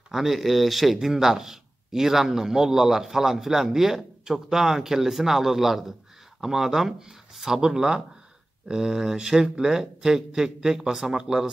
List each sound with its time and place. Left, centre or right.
0.1 s a man's voice: centre